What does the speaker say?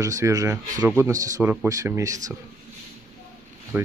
Свежие. Срок годности 48 месяцев. То есть.